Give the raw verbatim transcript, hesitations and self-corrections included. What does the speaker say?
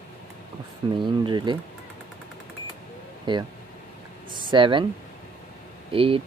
of main relay here, seven eight.